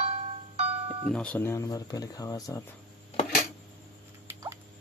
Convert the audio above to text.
999 रुपया लिखा हुआ है साथ।